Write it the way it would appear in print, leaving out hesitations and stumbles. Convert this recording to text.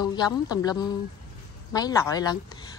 Giống tùm lum mấy loại lận.